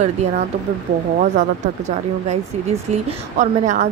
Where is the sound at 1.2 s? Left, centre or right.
Right.